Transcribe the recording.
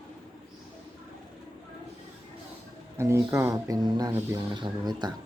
อันนี้ก็เป็นหน้าระเบียงนะครับเอาไว้ตาก